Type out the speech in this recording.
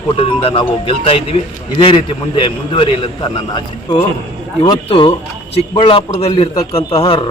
ಕೂಟದಿಂದ ನಾವು ಗೆಲ್ತಾ ಇದ್ದೀವಿ. ಇದೇ ರೀತಿ ಮುಂದೆ ಮುಂದುವರಿಯಲಿ ಅಂತ ನನ್ನ ಆಸೆ. ಇವತ್ತು ಚಿಕ್ಕಬಳ್ಳಾಪುರದಲ್ಲಿರ್ತಕ್ಕಂತಹ.